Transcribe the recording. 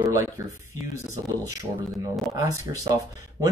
like your fuse is a little shorter than normal, ask yourself, when